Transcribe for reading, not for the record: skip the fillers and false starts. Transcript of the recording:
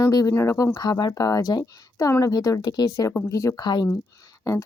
বিভিন্ন রকম খাবার পাওয়া যায়। তো আমরা ভেতর দিকে সেরকম কিছু খাইনি।